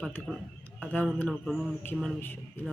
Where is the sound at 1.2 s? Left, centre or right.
Centre.